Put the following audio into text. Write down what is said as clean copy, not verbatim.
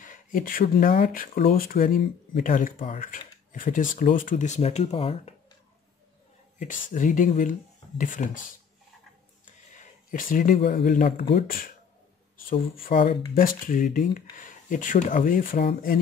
It should not close to any metallic part. If it is close to this metal part, its reading will difference. Its reading will not good. So for best reading, it should away from any.